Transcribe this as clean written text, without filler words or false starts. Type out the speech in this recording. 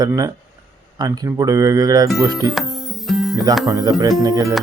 आणखीन पुढे वेगवेगळ्या गोष्टी मी दाखवण्याचा प्रयत्न केलेला.